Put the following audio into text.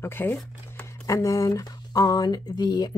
Okay, and then on the